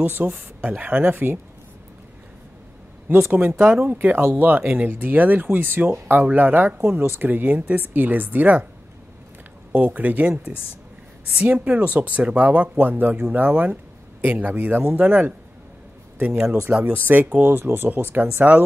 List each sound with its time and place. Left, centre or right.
0.0 s speech: right
3.3 s speech: right
9.7 s speech: right
11.3 s speech: right
17.4 s speech: right